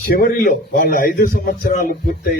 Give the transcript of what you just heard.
చివరిలో వాళ్ళ 5 సంవత్సరాలు పూర్తయి.